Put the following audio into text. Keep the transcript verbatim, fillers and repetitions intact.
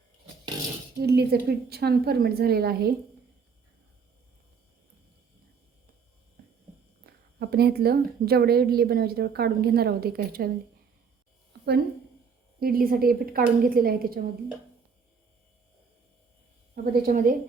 इडलीचं पीठ छान फर्मेंट झालेलं आहे. आपण ह्यातलं जेवढे इडली बनवायचे तेवढं काढून घेणार आहोत एका ह्याच्यामध्ये. आपण इडलीसाठी हे पीठ काढून घेतलेलं आहे. त्याच्यामध्ये आपण त्याच्यामध्ये.